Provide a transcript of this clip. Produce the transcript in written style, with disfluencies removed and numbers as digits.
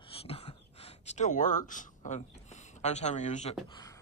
Still works. I just haven't used it.